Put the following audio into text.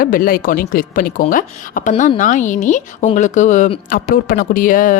Bell ஐக்கானையும் click பண்ணிக்கோங்க. அப்போ தான் நான் இனி உங்களுக்கு அப்லோட் பண்ணக்கூடிய